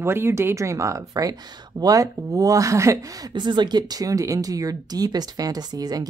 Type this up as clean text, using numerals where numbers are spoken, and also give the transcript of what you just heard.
What do you daydream of, right? What? This is like get tuned into your deepest fantasies and